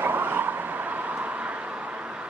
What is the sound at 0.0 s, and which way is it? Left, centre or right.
Vehicle, right.